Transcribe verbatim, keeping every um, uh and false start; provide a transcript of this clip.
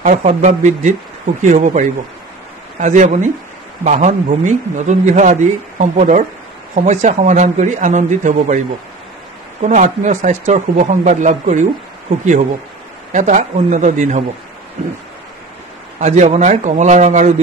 আৰু সদ্ভাৱ বৃদ্ধিত সুখী হ'ব পাৰিব। আজি আপুনি বাহন, ভূমি, নতুন গৃহ আদি সম্পদৰ সমস্যা সমাধান কৰি আনন্দিত হ'ব পাৰিব। কোনো আত্মীয় স্বাস্থ্যৰ শুভ সংবাদ লাভ কৰিও সুখী হ'ব। এটা উন্নত দিন হ'ব। আজি আপোনাৰ কমলা ৰং আৰু।